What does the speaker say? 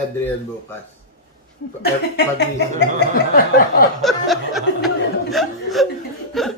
Adrian bukas. Pagising niya.